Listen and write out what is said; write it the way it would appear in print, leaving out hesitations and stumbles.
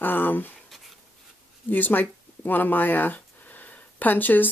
Use one of my punches.